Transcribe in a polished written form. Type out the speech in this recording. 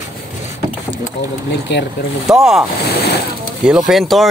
Ako magblinker pero To. Yellow pen.